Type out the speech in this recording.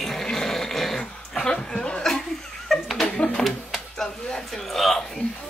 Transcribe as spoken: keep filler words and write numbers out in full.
Don't do that to me.